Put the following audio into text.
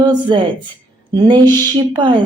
Морозець, не щипай.